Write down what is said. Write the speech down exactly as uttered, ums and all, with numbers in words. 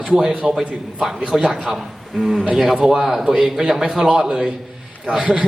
ช่วยให้เขาไปถึงฝันที่เขาอยากทำ อืม อะไรเงี้ยครับเพราะว่าตัวเองก็ยังไม่ค่อยรอดเลย ครับ